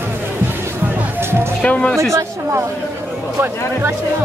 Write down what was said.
Чекай, у мене щось. Найкраща мама. Коля, найкраща мама.